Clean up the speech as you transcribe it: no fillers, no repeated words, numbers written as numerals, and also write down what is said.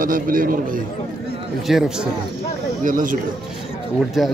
أنا مليون و40. الجيرة في السنة. يلا جبنا. ولد.